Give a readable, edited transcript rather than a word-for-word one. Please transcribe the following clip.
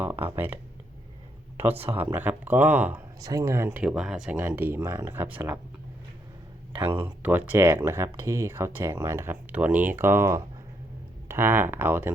เอาไป ทดสอบนะครับ ก็ใช้งานถือว่าใช้งานดีมากนะครับสำหรับ ทางตัวแจกนะครับที่เขาแจกมานะครับ ตัวนี้ก็ ถ้าเอาเ